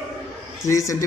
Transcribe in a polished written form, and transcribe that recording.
3 cm.